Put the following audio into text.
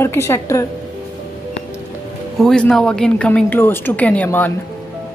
Turkish actor who is now again coming close to Can Yaman.